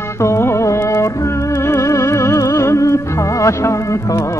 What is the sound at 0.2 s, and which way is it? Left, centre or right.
Music, left.